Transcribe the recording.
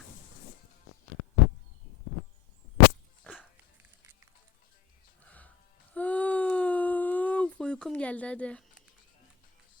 Uykum geldi, hadi.